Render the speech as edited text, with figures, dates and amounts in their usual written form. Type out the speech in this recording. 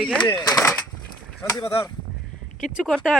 কিচ্ছু করতে।